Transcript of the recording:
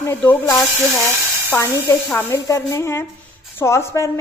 आपने 2 ग्लास जो है पानी के शामिल करने हैं। Sauce pan.